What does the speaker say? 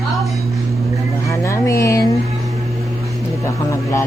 Labahan namin. Dito ako naglalaba.